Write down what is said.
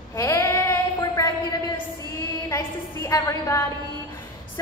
Hey, Fort Bragg PWC, nice to see everybody.